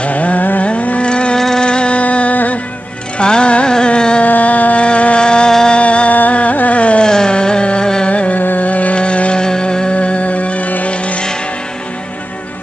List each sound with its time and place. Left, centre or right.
0.0 s carnatic music: left
0.7 s a sound: left
1.4 s music: centre; by 2.6 s left
3.2 s music: left
3.7 s carnatic music: left
4.2 s a sound: left
4.8 s music: left
5.8 s music: left
6.1 s carnatic music: left
7.1 s carnatic music: centre
8.1 s music: left
8.4 s music: left